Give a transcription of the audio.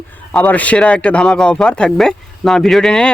আবার সেরা একটা ধামাকা অফার থাকবে না ভিডিওটি নিয়ে।